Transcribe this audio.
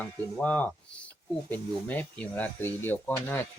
างคืนว่า ผู้เป็นอยู่แม้เพียงราตรีเดียวก็น่าช